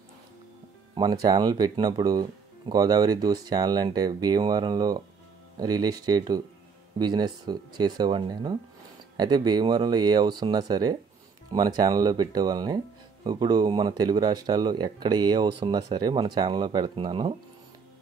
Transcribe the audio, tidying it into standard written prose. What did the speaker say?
మన ఛానల్ పెట్టినప్పుడు గోదావరి దోస్త్ ఛానల్ అంటే భీమవరంలో real estate business చేసేవాడిని నేను. అయితే భీమవరంలో ఏ హౌస్ ఉన్నా సరే మన ఛానల్లో పెట్టేవాళ్ళని. ఇప్పుడు మన తెలుగు రాష్ట్రాల్లో ఎక్కడ ఏ హౌస్ ఉన్నా సరే మన ఛానల్లో పెడుతున్నాను.